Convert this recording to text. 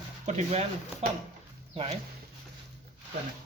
กดถึงแวนคว่ำหงาย เปิดหน่อย